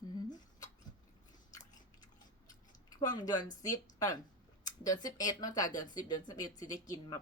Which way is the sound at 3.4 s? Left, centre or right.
Left.